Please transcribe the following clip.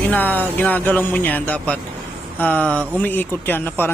Ginagalaw mo niyan, dapat umiikot yan na parang